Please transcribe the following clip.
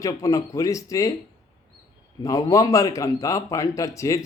చొప్పున కురిస్తే నవంబర్కంతా పంట చేతి.